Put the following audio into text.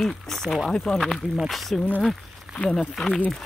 Weeks, so I thought it would be much sooner than a 3.